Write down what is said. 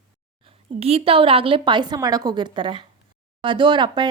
ಗೀತಾ ಅವ್ರಾಗಲೇ ಪಾಯಸ ಮಾಡೋಕೆ ಹೋಗಿರ್ತಾರೆ. ವಧು ಅವ್ರ ಅಪ್ಪ.